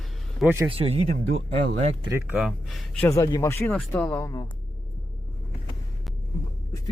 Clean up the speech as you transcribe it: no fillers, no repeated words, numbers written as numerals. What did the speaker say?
Короче, все, їдемо до електрика. Ще ззаді машина стала, воно.